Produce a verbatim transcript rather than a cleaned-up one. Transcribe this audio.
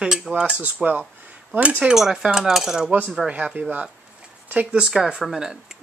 Glass as well. Let me tell you what I found out that I wasn't very happy about. Take this guy for a minute.